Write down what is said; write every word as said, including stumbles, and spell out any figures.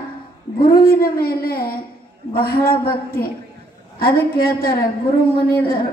ಗುರುವಿನ ಮೇಲೆ ಬಹಳ ಭಕ್ತಿ. ಅದಕ್ಕೆ ಹೇಳ್ತಾರೆ ಗುರು ಮುನಿ.